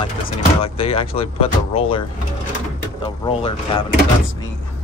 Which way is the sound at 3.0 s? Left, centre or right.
Centre.